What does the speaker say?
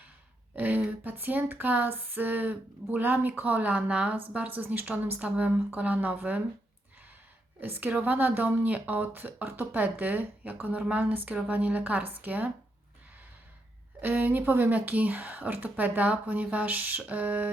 Pacjentka z bólami kolana, z bardzo zniszczonym stawem kolanowym, skierowana do mnie od ortopedy jako normalne skierowanie lekarskie. Nie powiem, jaki ortopeda, ponieważ